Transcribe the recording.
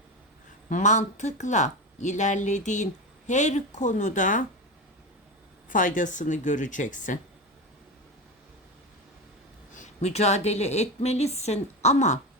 Mantıkla ilerlediğin her konuda faydasını göreceksin. Mücadele etmelisin ama.